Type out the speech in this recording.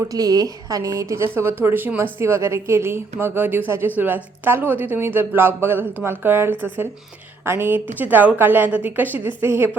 उठली आणि तिच्यासोबत थोडीशी मस्ती वगैरे केली. मग दिवसाची सुरुवात चालू होती. तुम्ही जर ब्लॉग बघत असेल, तुम्हाला कळलंच असेल. आणि तिची जाळू काढल्यानंतर ती कशी दिसते हे पण.